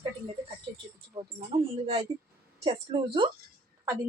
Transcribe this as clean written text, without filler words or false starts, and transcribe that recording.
Cutting అయితే cut చేసి చూపించబోతున్నాను. ముందుగా అయితే చెస్ట్ లూజు 10.